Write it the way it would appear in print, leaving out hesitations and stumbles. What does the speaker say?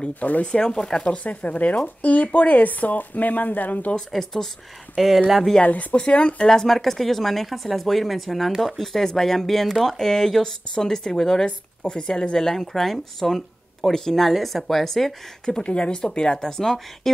Lo hicieron por 14 de febrero y por eso me mandaron todos estos labiales. Pusieron las marcas que ellos manejan, se las voy a ir mencionando y ustedes vayan viendo. Ellos son distribuidores oficiales de Lime Crime, son originales, se puede decir. Sí, porque ya he visto piratas, ¿no? Y